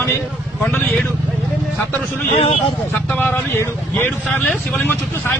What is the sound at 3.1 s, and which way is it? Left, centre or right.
Speech, left.